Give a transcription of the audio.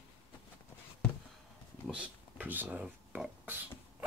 Must preserve box.